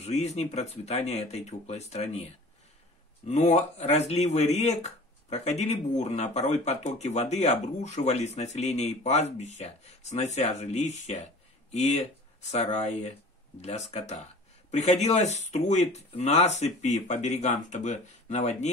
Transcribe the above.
Жизни и процветания этой теплой стране. Но разливы рек проходили бурно, порой потоки воды обрушивались на селения и пастбища, снося жилища и сараи для скота. Приходилось строить насыпи по берегам, чтобы наводнение.